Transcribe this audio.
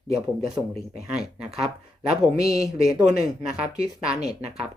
เดี๋ยวผมจะส่งลิงก์ไปให้นะครับ แล้วผมมีเหรียญตัวหนึ่งนะครับที่ Starnet นะครับ